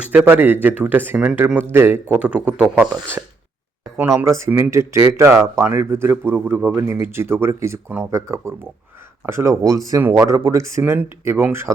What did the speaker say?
বুঝতে পারি যে দুইটা সিমেন্টের মধ্যে কতটুকু তফাৎ আছে। এখন আমরা সিমেন্টের ট্রেটা পানির ভিতরে পুরোপুরিভাবে নিমজ্জিত করে কিছুক্ষণ অপেক্ষা করব। আসলে Holcim waterproof cement এবং